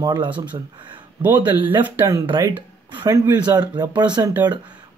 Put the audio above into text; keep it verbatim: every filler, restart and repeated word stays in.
Model assumption. Both the left and right front wheels are represented.